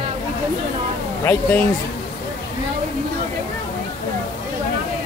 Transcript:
Right things.